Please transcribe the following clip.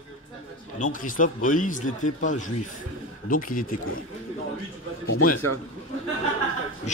Non, Christophe, Moïse n'était pas juif. Donc il était quoi? Pour moi, Ça?